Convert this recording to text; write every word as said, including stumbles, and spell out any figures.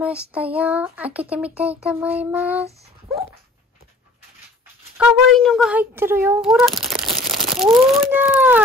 ましたよ。開けてみたいと思います。かわいいのが入ってるよ。ほら。おーな。